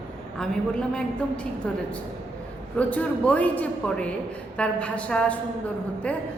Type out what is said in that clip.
আমি বললাম একদম ঠিক ধরেছ, প্রচুর বই যে পড়ে তার ভাষা সুন্দর হতে।